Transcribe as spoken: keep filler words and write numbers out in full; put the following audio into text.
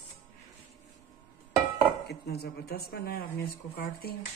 कितना ज़बरदस्त बना है। अब मैं इसको काटती हूँ।